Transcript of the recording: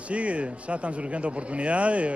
Sí, ya están surgiendo oportunidades.